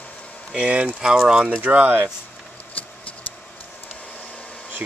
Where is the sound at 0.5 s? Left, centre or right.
Right.